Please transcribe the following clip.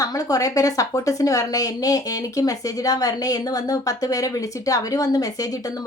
നമ്മൾ കുറേ പേരെ സപ്പോർട്ടേഴ്സിന് വരണേ, എനിക്ക് മെസ്സേജ് ഇടാൻ വരണേ എന്ന് വന്ന് 10 പേരെ വിളിച്ചിട്ട് അവർ വന്ന് മെസ്സേജ് ഇട്ടെന്നും.